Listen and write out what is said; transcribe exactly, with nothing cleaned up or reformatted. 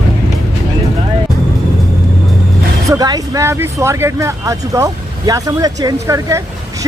So guys मैं अभी स्वारगेट में आ चुका हूँ। यहाँ से मुझे चेंज करके।